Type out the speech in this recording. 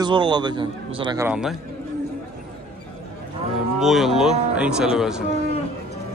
Zo'r oladi ekan, o'zina qaraganda. Bo'yinli, ensali vazn.